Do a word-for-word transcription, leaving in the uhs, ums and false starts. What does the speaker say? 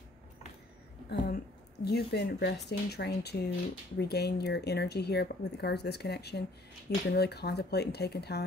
Um, you've been resting, trying to regain your energy here with regards to this connection. You've been really contemplating, taking time.